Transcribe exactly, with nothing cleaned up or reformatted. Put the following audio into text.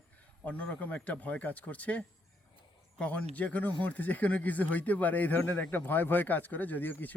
অন্যরকম একটা ভয় কাজ করছে, কখন যে কোনো মুহূর্তে যে কোনো কিছু হইতে পারে, এই ধরনের একটা ভয় ভয় কাজ করে, যদিও কিছু।